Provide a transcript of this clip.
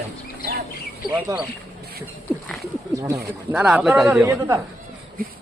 ના ના, આટલે ચાલશે.